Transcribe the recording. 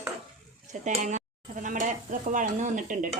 പക്ഷെ തേങ്ങ അപ്പോൾ നമ്മുടെ ഇതൊക്കെ വഴന്ന് വന്നിട്ടുണ്ട് കേട്ടോ.